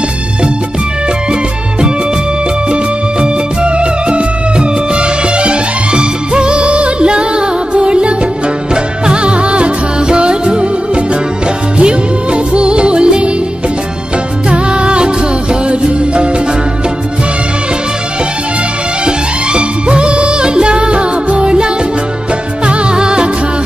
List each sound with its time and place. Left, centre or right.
2.7 s music: right
14.7 s music: right
19.0 s music of bollywood: right
22.7 s music: right